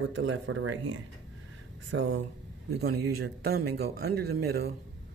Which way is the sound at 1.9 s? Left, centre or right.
Right.